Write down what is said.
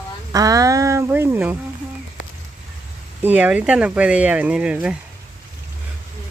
Ah, bueno. Y ahorita no puede ella venir, ¿verdad?